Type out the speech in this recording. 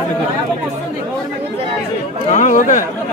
Okay.